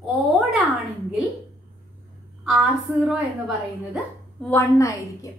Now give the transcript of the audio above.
Odd ആണെങ്കിൽ R0 എന്ന് പറയുന്നത് 1 ആയിരിക്കും.